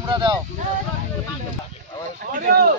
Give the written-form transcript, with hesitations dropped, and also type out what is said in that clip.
দাও।